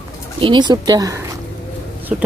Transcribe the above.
Ini sudah.